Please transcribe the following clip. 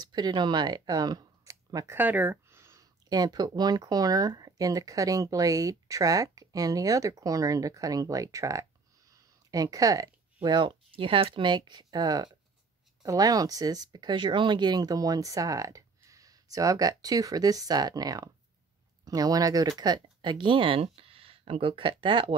Put it on my cutter and put one corner in the cutting blade track and the other corner in the cutting blade track and cut. Well, you have to make allowances because you're only getting the one side. So I've got two for this side now. Now when I go to cut again, I'm going to cut that way.